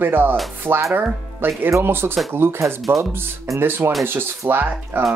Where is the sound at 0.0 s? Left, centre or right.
Right.